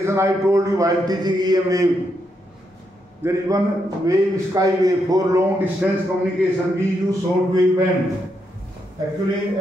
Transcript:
I told you while teaching EM wave. There is one wave, sky wave, for long distance communication. We use short wave band. Actually,